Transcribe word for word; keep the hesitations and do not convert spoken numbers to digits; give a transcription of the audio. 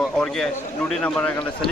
ಅವರಿಗೆ ನುಡಿ ನಮನಗಳನ್ನು ಸಲ್ಲಿ.